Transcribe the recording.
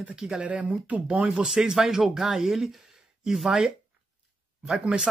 Aqui, galera, é muito bom e vocês vão jogar ele e vai começar.